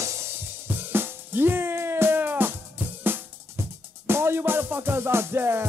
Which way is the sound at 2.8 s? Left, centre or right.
Right.